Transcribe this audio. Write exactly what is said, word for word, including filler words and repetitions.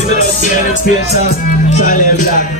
Pero quien empieza, sale black.